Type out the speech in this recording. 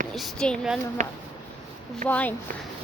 İsteyin random Vine.